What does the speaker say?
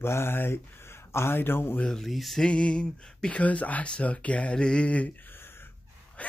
Right. I don't really sing because I suck at it.